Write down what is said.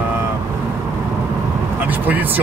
A disposizione.